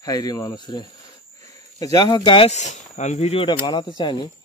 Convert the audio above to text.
High রে মানুষ রে। যা হোক গাইস, আমি ভিডিওটা বানাতে চাইনি।